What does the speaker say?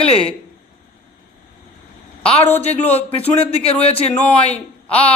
আরও যেগুলো পেছনের দিকে রয়েছে 9, 8।